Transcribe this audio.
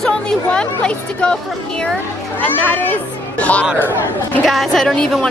There's only one place to go from here, and that is Hotter. You guys, I don't even want